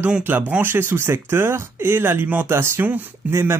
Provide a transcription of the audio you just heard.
Donc la brancher sous secteur et l'alimentation n'est même